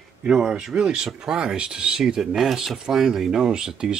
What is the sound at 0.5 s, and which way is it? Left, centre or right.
Speech, centre.